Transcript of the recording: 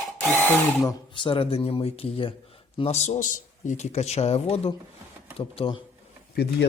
Відповідно, всередині мийки є насос, який качає воду, тобто під'єднується.